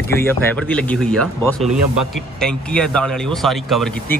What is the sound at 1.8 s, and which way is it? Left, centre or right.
Speech, right.